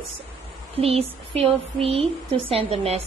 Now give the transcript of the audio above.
Please feel free to send a message.